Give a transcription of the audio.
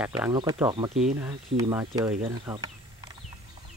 จากหลังนกกระจอกเมื่อกี้นะฮะขี่มาเจออีกแล้วนะครับ